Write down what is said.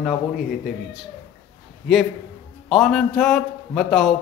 Մարմնավորի հետևից։ Եւ անընդհատ մտահոգ։